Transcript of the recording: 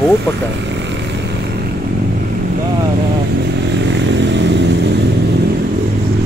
Roupa, cara. Caraca.